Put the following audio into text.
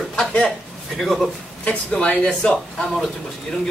팍해. 그리고 tax도 많이 냈어. 4만 5천 불씩 이런.